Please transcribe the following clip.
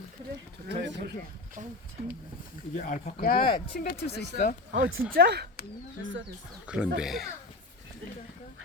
이게 알파카. 야, 침 뱉을 수 있어. 어, 진짜? 그런데.